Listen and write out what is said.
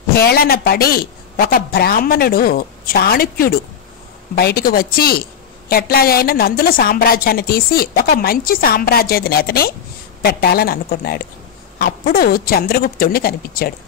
హేళన పడి ఒక బ్రాహ్మణుడు చాణక్యుడు బయటకు వచ్చి ఎట్లాగైనా నందుల సామ్రాజ్యాన్ని తీసి ఒక మంచి సామ్రాజ్యాధినేతని పెట్టాలని అనుకున్నాడు. అప్పుడు చంద్రగుప్తుడిని కనిపించాడు.